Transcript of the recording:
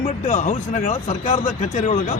ಹೌಸ್ನಾಗ ಸರ್ಕಾರದ ಕಚೇರಿ ಒಳಗ.